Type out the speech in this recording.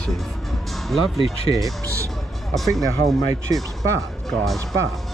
Lovely chips. I think they're homemade chips, but guys, but